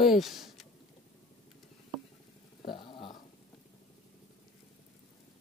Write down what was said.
Wis.